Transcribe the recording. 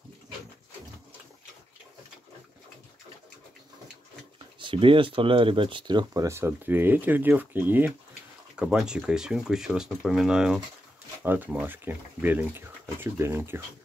Себе я оставляю, ребят, 4 поросят. 2 этих девки и кабанчика и свинку, еще раз напоминаю, от Машки. Беленьких. Хочу беленьких.